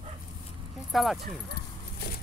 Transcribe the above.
Quem tá latindo?